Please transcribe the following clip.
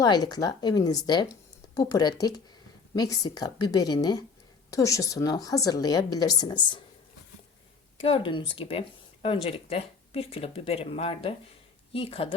Kolaylıkla evinizde bu pratik Meksika biberini turşusunu hazırlayabilirsiniz. Gördüğünüz gibi öncelikle 1 kilo biberim vardı. Yıkadım.